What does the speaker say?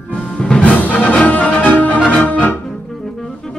(no speech)